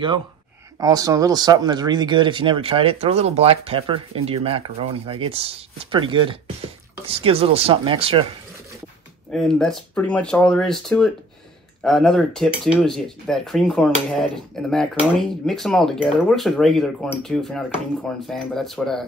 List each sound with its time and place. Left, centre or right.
0.7 s speech: centre
9.3 s speech: centre